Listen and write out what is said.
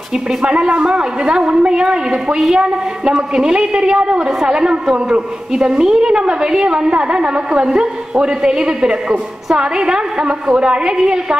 இப்படி பண்ணலாமா, இதுதான் உண்மையா, இது பொய்யான்னு நமக்கு நிலை தெரியாத ஒரு சலனம் தோன்றும். இதை மீறி நம்ம வெளியே வந்தாதான் நமக்கு வந்து ஒரு தெளிவு பிறக்கும். ஸோ அதை தான் நமக்கு ஒரு அழகியல்.